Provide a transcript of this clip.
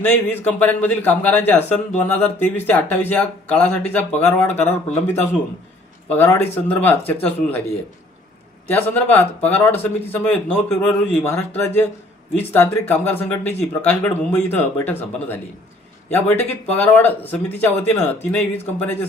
तीनही वीज कंपन्यांमधील कामगारांच्या सन 2023 ते 28 या काळासाठीचा पगारवाढ करार प्रलंबित असून पगारवाढी संदर्भात चर्चा सुरू झाली आहे. त्या संदर्भात पगारवाढ समिती समवेत 9 फेब्रुवारी रोजी महाराष्ट्र राज्य वीज तांत्रिक कामगार संघटनेची प्रकाशगड, मुंबई इथं बैठक संपन्न झाली. या बैठकीत पगारवाढ समितीच्या वतीनं तीनही वीज कंपन्यांचे.